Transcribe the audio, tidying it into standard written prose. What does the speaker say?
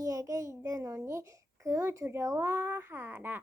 너희에게 이르노니 그를 두려워하라.